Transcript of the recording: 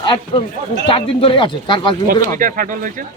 4 দিন ধরে আছে, 4-5 দিন ধরে। কত মিটার ফাটল হয়েছে?